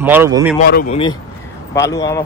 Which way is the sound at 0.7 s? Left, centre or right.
Left.